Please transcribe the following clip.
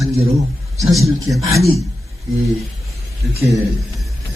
관계로 사실 이렇게 많이 이렇게.